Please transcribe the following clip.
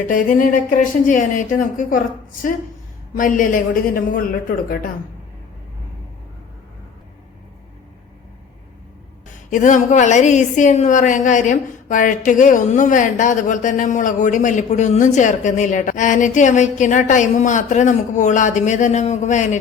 ഇതിന് ഡെക്കറേഷൻ ചെയ്യാനായിട്ട് നമുക്ക് കുറച്ച് മല്ലിയിലയും കൂടി ഇതിന്റെ മുകളിലിട്ട് കൊടുക്കാം കേട്ടോ. ഇത് നമുക്ക് വളരെ ഈസി എന്ന് പറയാൻ കാര്യം വഴറ്റുകയോ ഒന്നും വേണ്ട. അതുപോലെ തന്നെ മുളക് പൊടി മല്ലിപ്പൊടി ഒന്നും ചേർക്കുന്നില്ല കേട്ടോ. മാരിനേറ്റ് ചെയ്യാൻ വയ്ക്കുന്ന ടൈം മാത്രമേ നമുക്ക് പോകുള്ളൂ. ആദ്യമേ തന്നെ നമുക്ക് മാരിനേറ്റ്